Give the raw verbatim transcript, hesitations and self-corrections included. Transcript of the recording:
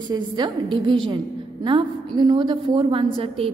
This is the division. Now you know the four ones are table.